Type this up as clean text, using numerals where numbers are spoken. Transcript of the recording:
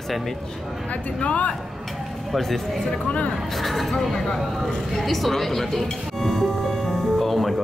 Sandwich. I did not. What is this? It's in the corner. Oh my god. This so weird eating. Oh my god.